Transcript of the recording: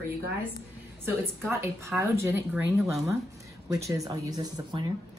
For you guys. So it's got a pyogenic granuloma, which is, I'll use this as a pointer.